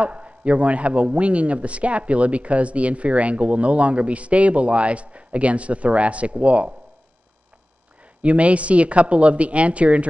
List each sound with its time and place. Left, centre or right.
0.0 s a man's voice: right
8.2 s a man's voice: right